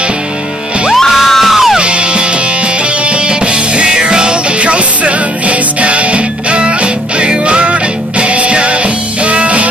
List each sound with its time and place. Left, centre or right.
0.9 s music: centre
1.8 s music: right